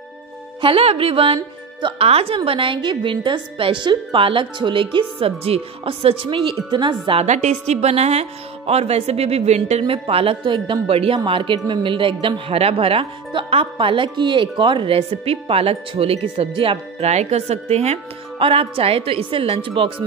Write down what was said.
Hello everyone, तो आज हम बनाएंगे विंटर स्पेशल पालक छोले की सब्जी। और सच में ये इतना ज़्यादा टेस्टी बना है। और वैसे भी अभी विंटर में पालक तो एकदम बढ़िया मार्केट में मिल रहा है, एकदम हरा भरा। तो आप पालक की ये एक और रेसिपी पालक छोले की सब्जी आप ट्राई कर सकते हैं। और आप चाहे तो इसे लंच बॉक्स में।